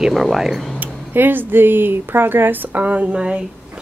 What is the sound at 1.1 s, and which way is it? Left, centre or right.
Speech, right.